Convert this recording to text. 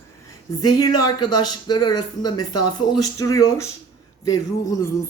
Zehirli arkadaşlıkları arasında mesafe oluşturuyor ve ruhunuzun